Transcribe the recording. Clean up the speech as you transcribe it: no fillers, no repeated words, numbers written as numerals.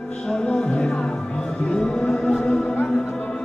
Szalony.